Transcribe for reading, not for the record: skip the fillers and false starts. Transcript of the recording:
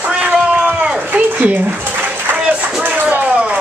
Thank you. Chris Crerar!